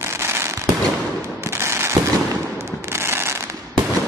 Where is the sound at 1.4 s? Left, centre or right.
Right.